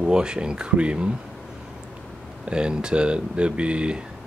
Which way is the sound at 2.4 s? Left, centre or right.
Centre.